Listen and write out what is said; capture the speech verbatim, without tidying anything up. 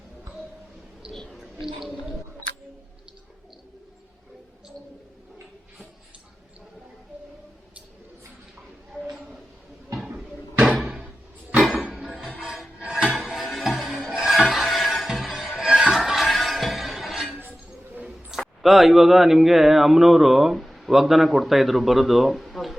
ಅಕ್ಕ, ಇವಾಗ ನಿಮಗೆ ಅಮ್ಮನವರು ವಾಗ್ದಾನ ಕೊಡ್ತಾ ಇದ್ರು ಬರೋದು.